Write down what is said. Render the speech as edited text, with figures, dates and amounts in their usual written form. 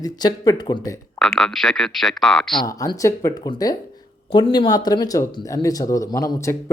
ఇది చెక్ పెట్టుకుంటే, Unchecked checkbox. Uncheck పెట్టుకుంటే కొన్ని మాత్రమే చదువుతుంది, అన్నీ చదవదు. మనం చెక్.